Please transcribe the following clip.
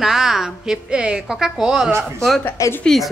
Coca-Cola, Fanta, é difícil.